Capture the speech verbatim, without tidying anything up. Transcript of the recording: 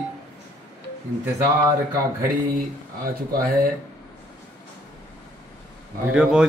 इंतज़ार का घड़ी आ चुका है। वीडियो बहुत।